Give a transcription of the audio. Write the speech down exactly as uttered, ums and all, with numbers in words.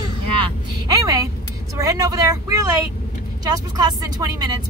Yeah. Anyway, so we're heading over there. We're late. Jasper's class is in twenty minutes.